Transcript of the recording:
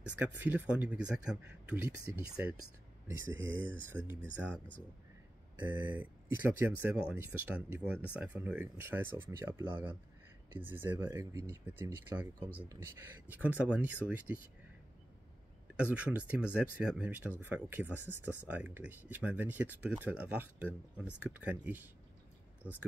Es gab viele Frauen, die mir gesagt haben, du liebst dich nicht selbst. Und ich so, hä, was wollen die mir sagen? So. Ich glaube, die haben es selber auch nicht verstanden. Die wollten es einfach nur irgendeinen Scheiß auf mich ablagern, den sie selber irgendwie nicht, mit dem nicht klargekommen sind. Und ich konnte es aber nicht so richtig, also schon das Thema Selbstliebe hat mich dann so gefragt, okay, was ist das eigentlich? Ich meine, wenn ich jetzt spirituell erwacht bin und es gibt kein Ich, es gibt